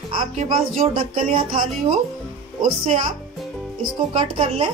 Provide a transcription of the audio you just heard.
आपके पास जो ढक्कन या थाली हो उससे आप इसको कट कर लें।